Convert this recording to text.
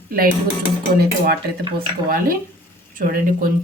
లైట్గా చూసుకొని అయితే వాటర్ అయితే పోసుకోవాలి. చూడండి, కొంచెం.